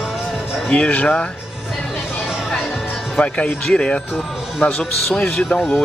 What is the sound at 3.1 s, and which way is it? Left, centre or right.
A man's voice, left.